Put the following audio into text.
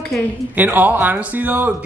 Okay. In all honesty though,